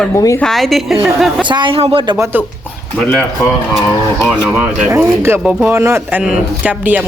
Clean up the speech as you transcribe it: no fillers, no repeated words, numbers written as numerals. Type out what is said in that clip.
บ่มีขายติ ชายเฮาเบิดดอกบ่ตุ เบิดแล้ว พอเอาฮ้อนเอามาใส่บ่มี เกือบบ่พอเนาะ อันจับเดียม